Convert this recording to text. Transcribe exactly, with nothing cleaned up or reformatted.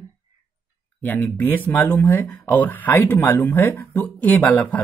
यानी बेस मालूम है और हाइट मालूम है, तो ए वाला फार्मूला।